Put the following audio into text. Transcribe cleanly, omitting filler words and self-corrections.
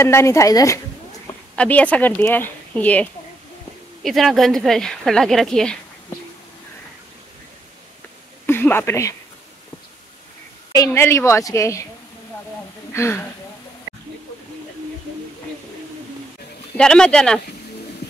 गंदा नहीं था इधर, अभी ऐसा कर दिया है, ये इतना गंद फैला के रखी है, बाप रे। फाइनली पहुंच गए। जाना मत जाना।